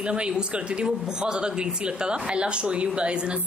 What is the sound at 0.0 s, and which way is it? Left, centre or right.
Speech, right.